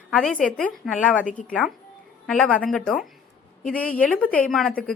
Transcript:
அதையும் சேர்த்து நல்லா வதக்கிக்கலாம். நல்லா வதங்கட்டும். இது எலும்பு தேய்மானத்துக்கு.